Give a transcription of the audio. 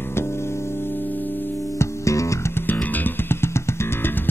(no speech)